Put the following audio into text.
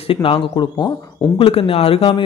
நாங்கள் கொடுப்போம். உங்களுக்கு அருகாமையில்.